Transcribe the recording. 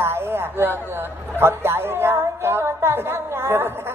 อ่ะ เหงื่อ ขอบใจนะ ครับ นั่งนะ